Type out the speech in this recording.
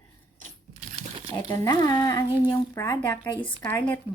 Ito na ang inyong product kay Scarlett.